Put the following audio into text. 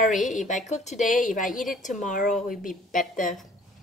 If I cook today, if I eat it tomorrow, it will be better.